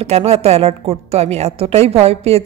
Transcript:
কেন এত অ্যালার্ট করতো, আমি এতটাই ভয় পেয়ে।